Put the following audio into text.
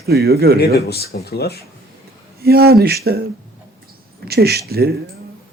Duyuyor, görüyor. Nedir bu sıkıntılar? Yani işte çeşitli.